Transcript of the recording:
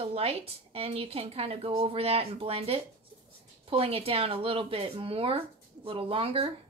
Light, and you can kind of go over that and blend it, pulling it down a little bit more, a little longer.